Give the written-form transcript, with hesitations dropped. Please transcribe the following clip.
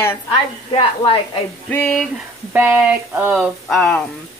And I got like a big bag of